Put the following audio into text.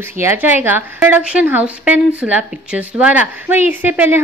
किया जाएगा production house peninsula pictures द्वारा। वहीं इससे पहले।